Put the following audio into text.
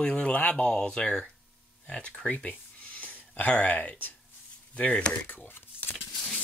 Little eyeballs there. That's creepy. All right. Very, very cool.